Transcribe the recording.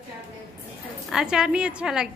अचार नहीं अच्छा लगता।